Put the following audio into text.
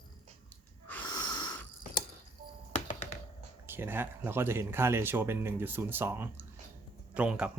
โอเคนะฮะ เราก็จะเห็นค่า ratio เป็น 1.02 ตรงกับ